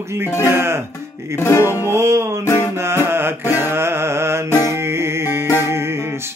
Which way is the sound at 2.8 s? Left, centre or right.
Right.